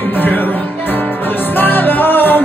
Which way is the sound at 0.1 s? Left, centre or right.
Left.